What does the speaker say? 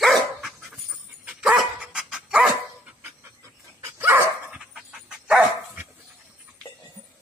(no speech)